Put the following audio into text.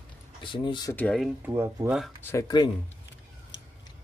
Di sini sediain dua buah sekring.